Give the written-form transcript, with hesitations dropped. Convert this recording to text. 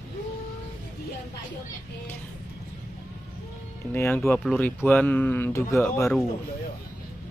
Ini yang 20 ribuan juga baru.